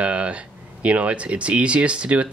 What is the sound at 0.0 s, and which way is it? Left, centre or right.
Speech, right.